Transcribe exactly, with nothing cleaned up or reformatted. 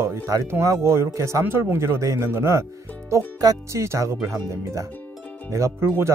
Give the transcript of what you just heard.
이 다리통하고 이렇게 삼솔봉지로 되어 있는 거는 똑같이 작업을 하면 됩니다. 내가 풀고자.